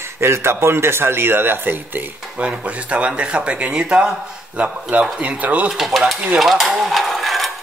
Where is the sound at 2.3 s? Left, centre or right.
Right.